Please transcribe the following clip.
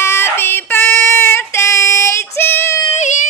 Happy birthday to you.